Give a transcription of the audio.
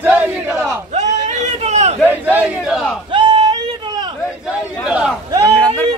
జై ఈటల, జై ఈటల, జై జై ఈటల, జై ఈటల, జై ఈటల.